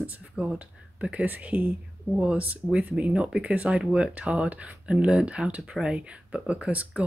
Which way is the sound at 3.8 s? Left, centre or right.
Centre.